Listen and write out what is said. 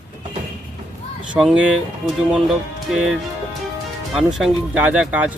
সঙ্গে পুজো মণ্ডপের আনুষঙ্গিক যা যা কাজ।